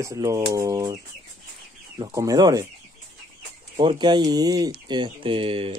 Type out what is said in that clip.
Los comedores, porque allí